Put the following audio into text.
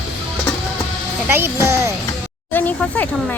เดี๋ยวได้หยิบเลยอันนี้เขาใส่ทำไม